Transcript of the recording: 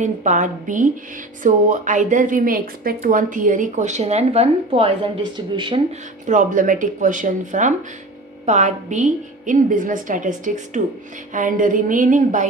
In part B, so either we may expect one theory question and one Poisson distribution problematic question from part B in business statistics 2, and the remaining.